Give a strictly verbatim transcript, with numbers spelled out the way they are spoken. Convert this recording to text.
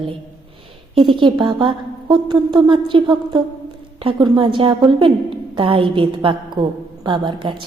এদিকে বাবা অত্যন্ত মাতৃভক্ত, ঠাকুরমা যা বলবেন তাই বেদবাক্য বাবার কাছে।